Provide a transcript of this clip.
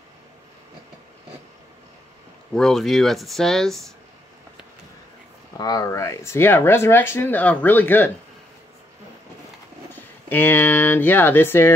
Worldview, as it says. Alright, so yeah, Resurrection, really good. And yeah, this